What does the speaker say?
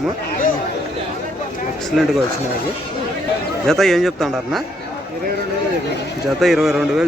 ఎక్సలెంట్గా వచ్చినాయి. జత ఏం చెప్తాండారనా? జత 22,000.